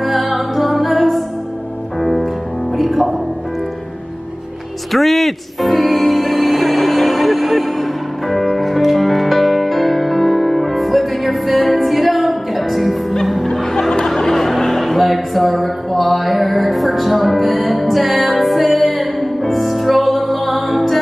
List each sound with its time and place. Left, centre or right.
0.0 s music: centre
4.9 s music: centre